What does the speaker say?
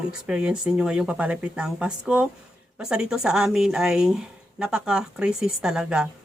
Experience ninyo ngayong papalapit na ang Pasko. Basta dito sa amin ay napaka-crisis talaga.